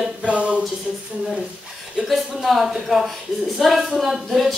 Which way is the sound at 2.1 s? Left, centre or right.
Centre.